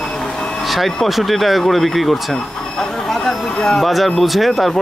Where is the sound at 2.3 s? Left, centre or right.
Centre.